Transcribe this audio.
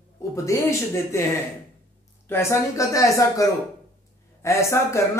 उपदेश देते हैं तो ऐसा नहीं कहता ऐसा करो, ऐसा करना।